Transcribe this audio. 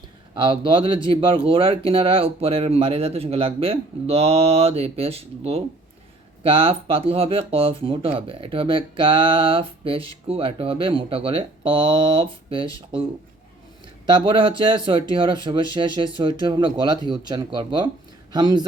আর দদ হলে জিহ্বার গোড়ার কিনারা উপরের মারি দাঁতের সঙ্গে লাগবে। দদ এ পেশ দো, কাফ পাতলা হবে, কফ মোটা হবে। এটা হবে কাফ পেশ কু, আর এটা হবে মোটা করে কফ পেশ কু। তারপরে হচ্ছে ছয়টি হরফ সর্বশেষ, এই ছয়টি হরফ আমরা গলা থেকে উচ্চারণ করব। হামজা।